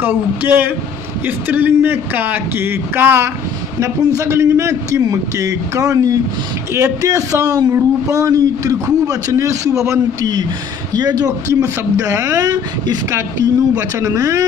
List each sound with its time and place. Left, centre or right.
0.0 s a man's voice: right
3.8 s a man's voice: right
5.0 s a man's voice: right
7.7 s a man's voice: right
11.0 s speech: right
11.4 s a man's voice: right
14.0 s a man's voice: right